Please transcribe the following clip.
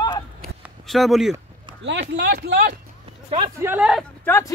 Sir बोलिए। Last last last 446 4।